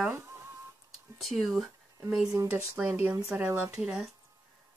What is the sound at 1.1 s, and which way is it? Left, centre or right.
Speech, centre.